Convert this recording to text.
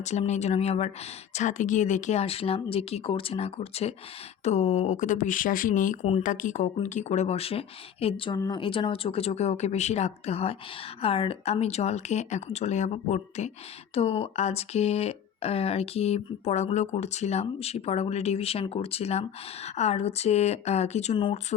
পারছিলাম না, এই জন্য আমি আবার ছাদে গিয়ে দেখে আসলাম যে কী করছে না করছে। তো ওকে তো বিশ্বাসই নেই কোনটা কি কখন কি করে বসে, এর জন্য আমার চোখে চোখে ওকে বেশি রাখতে হয়। আর আমি জল খেয়ে এখন চলে যাবো পড়তে। তো আজকে আর কি পড়াগুলো করছিলাম, সেই পড়াগুলো রিভিশন করছিলাম, আর হচ্ছে কিছু নোটস।